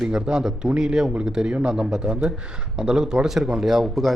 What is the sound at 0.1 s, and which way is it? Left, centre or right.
A man's voice, centre.